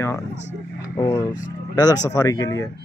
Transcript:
वो desert safari के लिए।